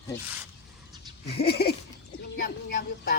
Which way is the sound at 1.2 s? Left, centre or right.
Left.